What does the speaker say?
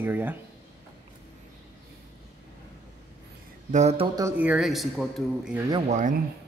Area. The total area is equal to area 1.